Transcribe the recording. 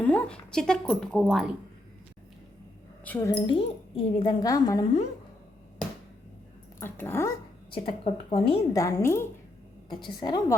చితక్ కొట్టుకోవాలి. చూడండి, ఈ విధంగా మనము అట్లా చితక్ కొట్టుకొని దాన్ని చూసారా?